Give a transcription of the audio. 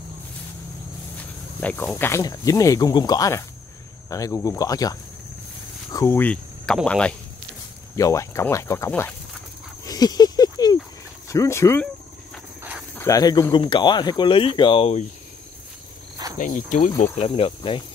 Đây còn cái nè, dính thì gung gung cỏ nè. Ở đây gung gung cỏ chưa? Khui, cống bạn ơi. Vô rồi, cống rồi, có cống rồi. Sướng sướng. Lại thấy gung gung cỏ, thấy có lý rồi. Lấy như chuối buộc lại mới được đấy.